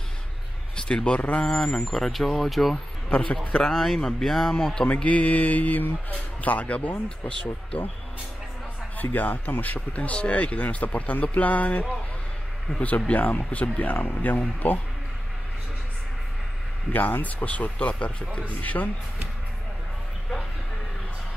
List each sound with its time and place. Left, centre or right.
0.7 s speech: centre
1.9 s speech: centre
3.1 s a man's voice: left
3.6 s speech: centre
4.8 s speech: left
8.9 s speech: left
13.0 s speech: left
16.9 s speech: left
18.5 s speech: left